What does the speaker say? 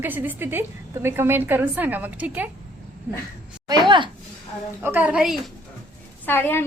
कशी दिसते ती तुम्ही कमेंट करून सांगा मग, ठीक आहे? वा ओ कारभारी, साडी.